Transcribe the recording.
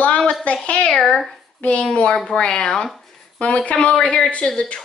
Along with the hair being more brown, when we come over here to the